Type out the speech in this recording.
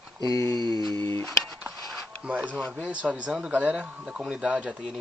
E mais uma vez, só avisando, galera da comunidade ATN.